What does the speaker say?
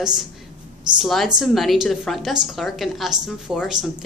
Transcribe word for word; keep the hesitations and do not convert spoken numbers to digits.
Slide some money to the front desk clerk and ask them for something.